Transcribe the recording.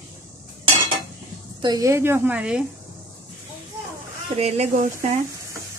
तो ये जो हमारे करेले गोश्त हैं।